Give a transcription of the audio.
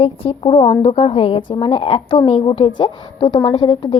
দেখছি পুরো অন্ধকার হয়ে গেছে, মানে এত মেঘ উঠেছে। তো তোমাদের সাথে একটু।